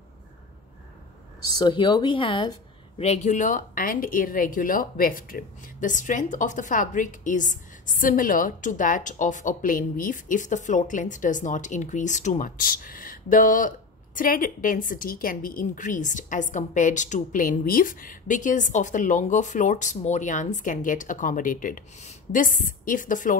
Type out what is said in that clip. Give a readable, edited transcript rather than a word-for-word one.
So here we have regular and irregular weft rib. The strength of the fabric is similar to that of a plain weave if the float length does not increase too much. The thread density can be increased as compared to plain weave because of the longer floats, more yarns can get accommodated. This, if the float